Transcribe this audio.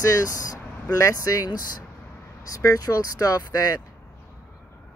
Blessings, spiritual stuff that